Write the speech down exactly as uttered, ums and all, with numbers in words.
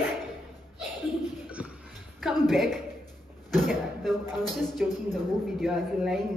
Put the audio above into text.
Come back. Yeah, the, I was just joking the whole video. I was lying.